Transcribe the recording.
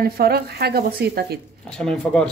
فراغ حاجة بسيطة كده عشان ما ينفجرش.